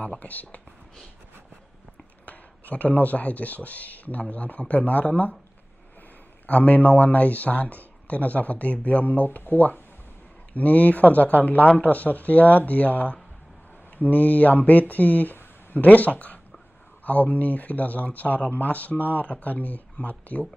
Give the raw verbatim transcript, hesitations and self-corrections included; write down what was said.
Vavaka isika. Misaotra anao zahay Jesosy ny amin'izany fampianarana amenao anay izany. Tena zava-dehibe aminao tokoa ny fanjakan'ny lanitra satria dia ny ambety ndresaka ao amin'ny filazantsara masina araka ny Matio.